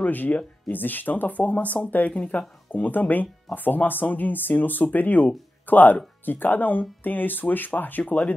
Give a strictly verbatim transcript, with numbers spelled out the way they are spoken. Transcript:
Existe tanto a formação técnica como também a formação de ensino superior. Claro que cada um tem as suas particularidades.